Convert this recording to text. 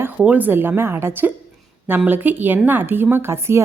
Holes எல்லாமே அடைச்சி நம்மளுக்கு எண்ணெய் அதிகமாக கசிய.